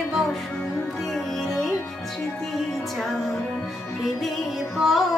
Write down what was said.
বসন্তের স্মৃতিচারণ প্রেমে।